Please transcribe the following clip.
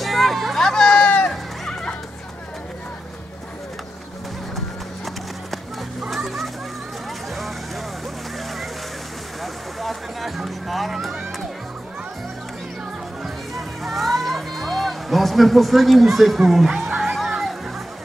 No a jsme v posledním úseku.